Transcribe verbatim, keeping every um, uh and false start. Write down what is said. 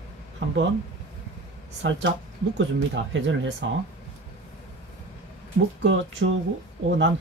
한번 살짝 묶어줍니다. 회전을 해서 묶어주고 난.